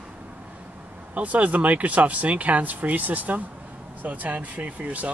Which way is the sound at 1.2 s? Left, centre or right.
Right.